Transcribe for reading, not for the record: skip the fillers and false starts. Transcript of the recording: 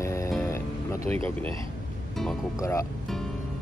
まあ、とにかくね、まあ、ここから。